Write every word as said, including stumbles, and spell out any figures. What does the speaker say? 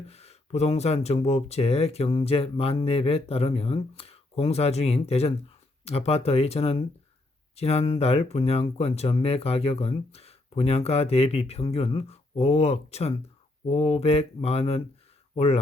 부동산 정보업체 경제만랩에 따르면 공사 중인 대전 아파트의 전한, 지난달 분양권 전매 가격은 분양가 대비 평균 오억 천오백만 원 올라.